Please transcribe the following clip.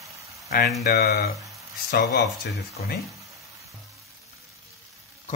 And stove off చేసేసుకొని.